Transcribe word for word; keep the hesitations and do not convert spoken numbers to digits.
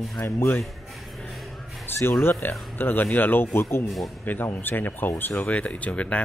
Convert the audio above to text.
hai mươi siêu lướt đấy ạ, tức là gần như là lô cuối cùng của cái dòng xe nhập khẩu xê rờ vê tại thị trường Việt Nam.